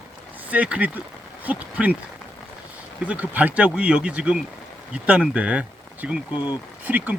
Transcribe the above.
Sacred Footprint. 그래서 그 발자국이 여기 지금 있다는데 지금 그 출입금.